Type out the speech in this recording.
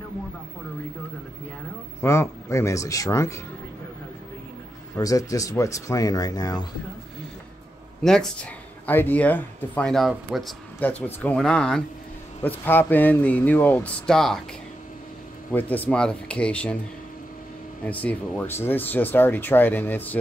Well, wait a minute, is it shrunk? Or is that just what's playing right now? Next idea to find out what's going on. Let's pop in the new old stock with this modification and see if it works. It's just already tried and it's